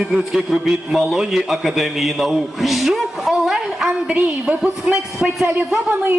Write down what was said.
Дослідницьких робіт Малої академії наук. Жук Олег Андрій, випускник спеціалізованої